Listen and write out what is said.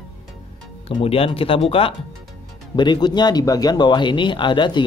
Kemudian kita buka. Berikutnya di bagian bawah ini ada 3